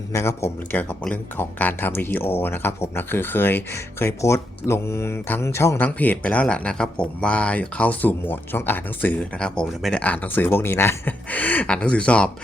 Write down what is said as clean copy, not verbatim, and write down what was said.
นะครับผมเกี่ยวกับเรื่องของการทำวิดีโอนะครับผมนะคือเคยโพสต์ลงทั้งช่องทั้งเพจไปแล้วแหละนะครับผมว่าเข้าสู่โหมดช่วงอ่านหนังสือนะครับผมไม่ได้อ่านหนังสือพวกนี้นะ อ่านหนังสือสอบ